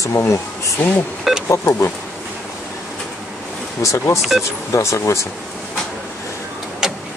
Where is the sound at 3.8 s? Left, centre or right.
Left.